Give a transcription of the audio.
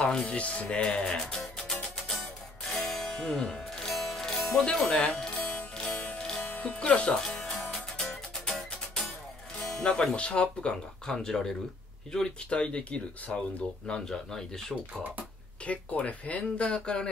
感じっすね。うん。まあでもね、ふっくらした中にもシャープ感が感じられる、非常に期待できるサウンドなんじゃないでしょうか。結構ね、フェンダーからね、